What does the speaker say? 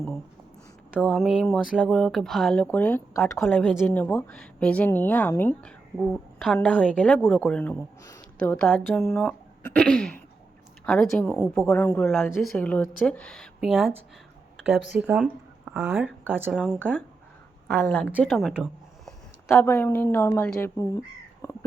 তো আমি এই মশলাগুলোকে ভালো করে কাঠখোলায় ভেজে নেব। ভেজে নিয়ে আমি ঠান্ডা হয়ে গেলে গুঁড়ো করে নেব। তো তার জন্য আরও যে উপকরণগুলো লাগছে সেগুলো হচ্ছে পেঁয়াজ, ক্যাপসিকাম আর কাঁচা লঙ্কা, আর লাগছে টমেটো। তারপর এমনি নর্মাল যে।